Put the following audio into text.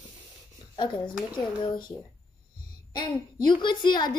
Okay, let's make it a little here. And you could see how